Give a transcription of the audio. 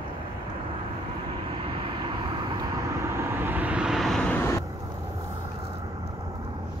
(no speech)